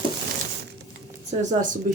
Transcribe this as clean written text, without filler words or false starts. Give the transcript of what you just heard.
Це засоби.